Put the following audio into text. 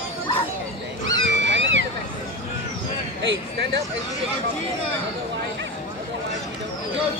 Okay, thank you. Line up at the back. Hey, stand up and do this properly. Otherwise we don't do it.